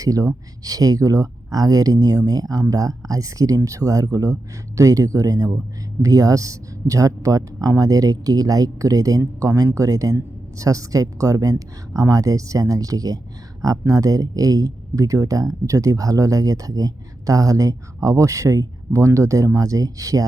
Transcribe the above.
ছিল সেইগুলো আগের নিয়মে আমরা আইসক্রিম সুগারগুলো তৈরি করে নেব। ভিউয়ার্স, ঝটপট আমাদের একটি লাইক করে দেন, কমেন্ট করে দেন, সাবস্ক্রাইব করবেন আমাদের চ্যানেলটিকে। আপনাদের এই ভিডিওটা যদি ভালো লেগে থাকে তাহলে অবশ্যই বন্ধুদের মাঝে শেয়ার।